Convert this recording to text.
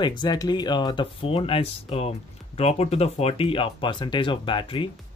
Exactly, the phone has dropped to the 40 percentage of battery.